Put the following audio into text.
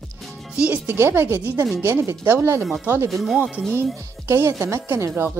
في استجابة جديدة من جانب الدولة لمطالب المواطنين كي يتمكن الراغبين.